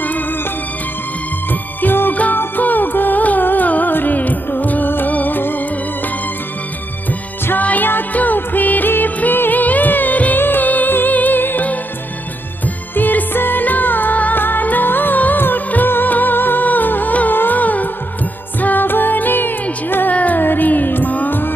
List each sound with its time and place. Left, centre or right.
1.5 s music: left
7.5 s music: left
12.9 s music: left